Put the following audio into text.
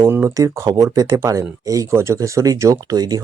উন্নতির খবর পেতে পারেন। এই গজকেশরী যোগ তৈরি।